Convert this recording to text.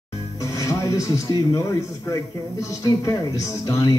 Hi, this is Steve Miller. This is Greg King. This is Steve Perry. This is Donnie.